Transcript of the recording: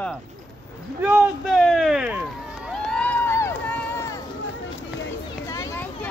Звезды!